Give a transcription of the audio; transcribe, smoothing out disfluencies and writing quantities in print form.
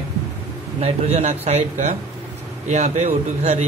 Nitrogen oxide का यहाँ पे O2 के साथ।